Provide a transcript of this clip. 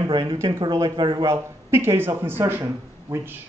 Membrane, we can correlate very well PKs of insertion, which